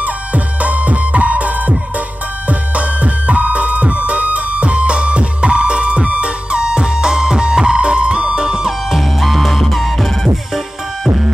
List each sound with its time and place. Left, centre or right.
0.0 s music: right; by 8.7 s centre
8.9 s music: centre